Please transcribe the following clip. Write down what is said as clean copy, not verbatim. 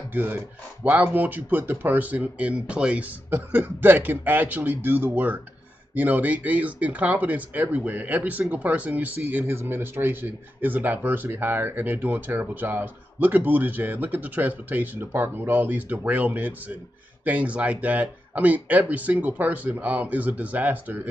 Good. Why won't you put the person in place that can actually do the work? You know, there's incompetence everywhere. Every single person you see in his administration is a diversity hire, and they're doing terrible jobs. Look at Buttigieg. Look at the transportation department with all these derailments and things like that. I mean, every single person is a disaster.